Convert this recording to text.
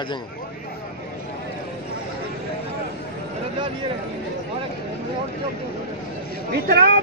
आ जाएंगे। भीतर आओ।